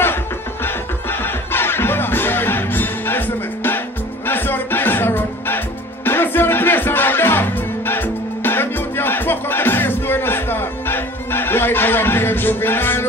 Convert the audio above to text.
Hold on, guys. Listen, man. You see how the place around. You see how the place around, dog. Them youth, you fuck up the place doing a star. Right now, I'm here juvenile.